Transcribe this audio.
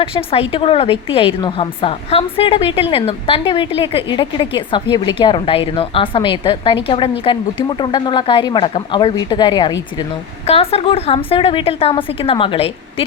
Construction സൈറ്റുകളുള്ള വ്യക്തിയായിരുന്നു ഹംസ. ഹംസയുടെ വീട്ടിൽ നിന്നും തന്റെ വീട്ടിലേക്ക് ഇടയ്ക്കിടയ്ക്ക് സഫിയ വിളിക്കാറുണ്ടായിരുന്നു. ആ സമയത്ത് തനിക്ക് അവിടെ നിൽക്കാൻ ബുദ്ധിമുട്ടുണ്ടെന്നുള്ള കാര്യമടക്കം അവൾ വീട്ടുകാരെ അറിയിച്ചിരുന്നു. കാസർഗോഡ് ഹംസയുടെ വീട്ടിൽ താമസിക്കുന്ന മകളെ